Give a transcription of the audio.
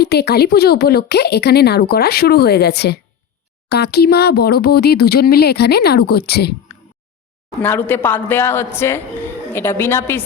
কালী পুজো উপলক্ষে এখানে নাড়ু করা শুরু হয়ে গেছে। কাকিমা, বড় বৌদি দুজন মিলে এখানে নাড়ু করছে। নাড়ুতে পাক দেওয়া হচ্ছে। এটা বিনা পিস।